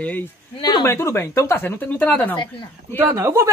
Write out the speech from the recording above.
Não. Tudo bem, tudo bem. Então tá certo, não tem nada não. Certo, não. Não tem nada não. Eu vou ver.